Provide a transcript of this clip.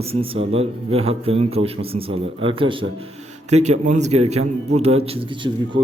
Sağlar ve haklarının kavuşmasını sağlar. Arkadaşlar, tek yapmanız gereken burada çizgi çizgi.